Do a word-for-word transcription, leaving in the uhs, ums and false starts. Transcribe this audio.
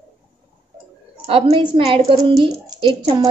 अब मैं इसमें ऐड करूँगी एक चम्मच।